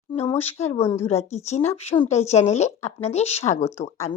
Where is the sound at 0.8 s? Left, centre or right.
Centre.